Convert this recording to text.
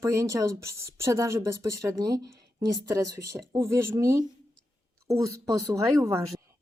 Pojęcia o sprzedaży bezpośredniej, nie stresuj się. Uwierz mi, posłuchaj uważnie.